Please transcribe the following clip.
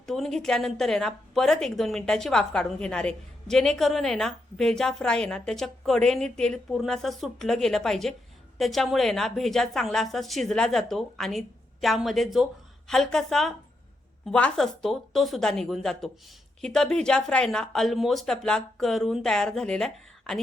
परतून घेतल्यानंतर आहे ना परत 1-2 मिनिटाची वाफ काढून घेणार आहे, जेणेकरून आहे ना भेजा फ्राय आहे ना त्याच्या कडेने तेल पूर्ण असं सुटलं गेलं पाहिजे. त्याच्यामुळे ना भेजा चांगला असा शिजला जातो आणि त्यामध्ये जो हलकासा वास असतो तो सुद्धा निघून जातो. इथं भेजा फ्राय ना ऑलमोस्ट आपला करून तयार झालेला आहे. आणि